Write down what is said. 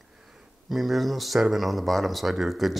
I mean, there's no sediment on the bottom, so I did a good